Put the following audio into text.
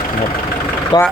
นะครับ ก็